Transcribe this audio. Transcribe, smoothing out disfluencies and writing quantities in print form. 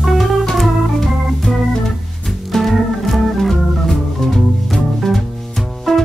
(no speech)